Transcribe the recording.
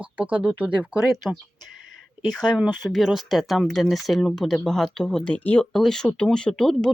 Покладу туди в корито, і хай воно собі росте там, де не сильно буде багато води. І лишу, тому що тут буде.